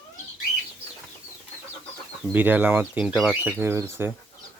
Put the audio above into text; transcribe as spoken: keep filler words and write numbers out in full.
বিড়াল আমার তিনটা বাচ্চা খেয়ে ফেলছে।